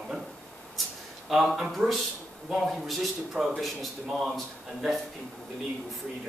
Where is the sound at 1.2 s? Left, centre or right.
Centre.